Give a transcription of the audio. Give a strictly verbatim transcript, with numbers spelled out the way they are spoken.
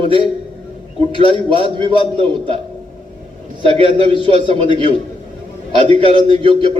मध्ये कुठलाही वादविवाद न होता सगळ्यांना विश्वासामध्ये घेऊन अधिकाऱ्यांनी योग्य.